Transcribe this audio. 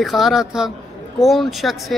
दिखा रहा था कौन शख्स है।